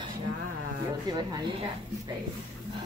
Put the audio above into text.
Job. You'll do it, honey. You got space.